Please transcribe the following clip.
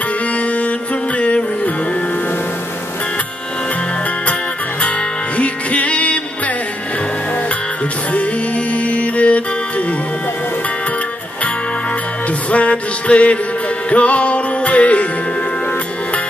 Inveraray. He came back that faded day to find his lady gone away.